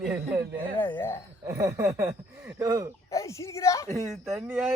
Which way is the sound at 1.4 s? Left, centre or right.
Centre.